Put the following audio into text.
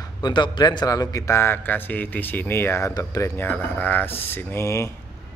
Untuk brand selalu kita kasih di sini ya, untuk brandnya Laras ini.